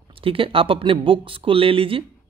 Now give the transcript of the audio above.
ठीक है, आप अपने बुक्स को ले लीजिए।